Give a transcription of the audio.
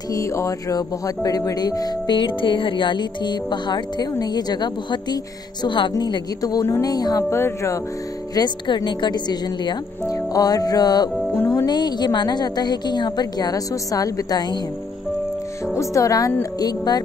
थी और बहुत बड़े बड़े पेड़ थे, हरियाली थी, पहाड़ थे। उन्हें ये जगह बहुत ही सुहावनी लगी, तो वो उन्होंने यहाँ पर रेस्ट करने का डिसीजन लिया। और उन्होंने, ये माना जाता है कि यहाँ पर 1100 साल बिताए हैं। उस दौरान एक बार।